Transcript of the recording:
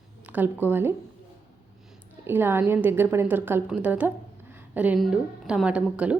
కలుపుకోవాలి. ఇలా ఆనియన్ దగ్గర పడేంత వరకు కలుపుకున్న తర్వాత 2 టమాటా ముక్కలు.